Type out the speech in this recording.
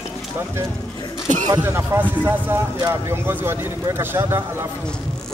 Asante. Tupate nafasi sasa ya viongozi wa dini kuweka shada alafu.